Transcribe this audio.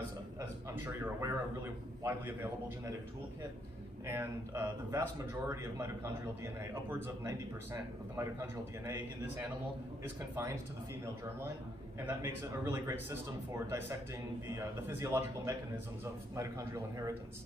As I'm sure you're aware, a really widely available genetic toolkit. And the vast majority of mitochondrial DNA, upwards of 90% of the mitochondrial DNA in this animal, is confined to the female germline. And that makes it a really great system for dissecting the physiological mechanisms of mitochondrial inheritance.